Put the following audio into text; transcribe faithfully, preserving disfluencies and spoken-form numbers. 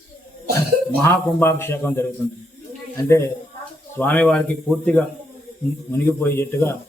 మహాకుంభాభిషేకం జరుగుతుంది. అంటే స్వామివారికి పూర్తిగా మునిగిపోయేట్టుగా.